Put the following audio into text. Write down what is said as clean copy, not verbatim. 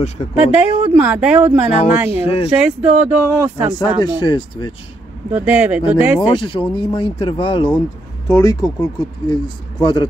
Kako Pa daj odmah na manje, od 6 do 8 A sad je samo. 6 već. Do 9, do Pa ne 10. možeš, on ima interval, on toliko koliko kvadrat.